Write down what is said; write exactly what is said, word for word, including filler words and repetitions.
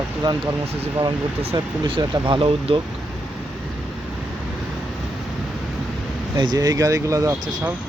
রক্তদান কর্মসূচি পালন করতেছে, পুলিশের একটা ভালো উদ্যোগ। এই যে এই গাড়িগুলো যাচ্ছে সব।